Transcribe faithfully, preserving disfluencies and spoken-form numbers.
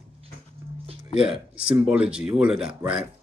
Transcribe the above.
Yeah, symbology, all of that, right?